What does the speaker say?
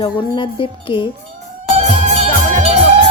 জগন্নাথ দেবকে।